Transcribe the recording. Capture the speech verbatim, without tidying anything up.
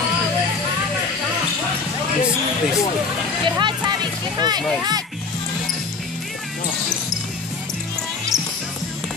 They, they, Get high, Tabby. Get high. Get high.